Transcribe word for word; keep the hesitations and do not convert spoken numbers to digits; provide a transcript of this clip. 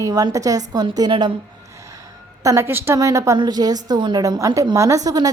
వంట చేసుకొని తినడం, తనకిష్టమైన పనులు చేస్తూ ఉండడం, అంటే మనసుకు.